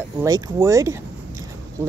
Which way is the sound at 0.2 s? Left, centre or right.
Centre.